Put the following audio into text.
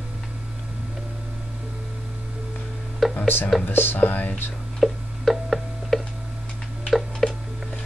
Same on this side.